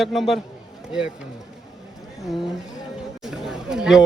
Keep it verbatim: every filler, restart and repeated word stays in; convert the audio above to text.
એક નંબર. એક નંબર. હમ. જો.